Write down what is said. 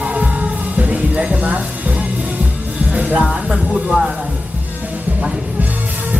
ได้ยินแล้วใช่ไหม หลานมันพูดว่าอะไร ไป